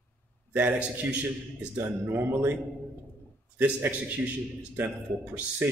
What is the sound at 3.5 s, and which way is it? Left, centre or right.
A man's voice, right.